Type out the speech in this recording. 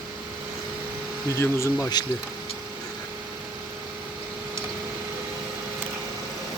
Videomuzun başlığı.